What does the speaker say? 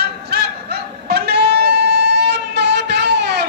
Vande Mataram.